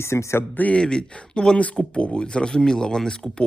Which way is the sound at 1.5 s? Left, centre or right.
Left.